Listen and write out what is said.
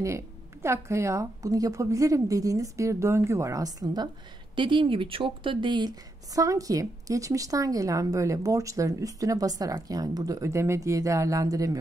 Bir dakika ya, bunu yapabilirim dediğiniz bir döngü var aslında. Dediğim gibi çok da değil. Sanki geçmişten gelen böyle borçların üstüne basarak, yani burada ödeme diye değerlendiremiyorum.